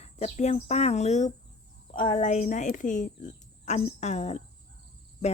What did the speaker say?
จะเปรี้ยงป้างหรือ อะไรนะ FC อัน